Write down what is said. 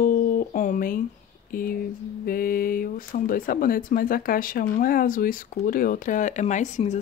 Homem. E veio... São dois sabonetes, mas a caixa um é azul escuro e outra é mais cinza.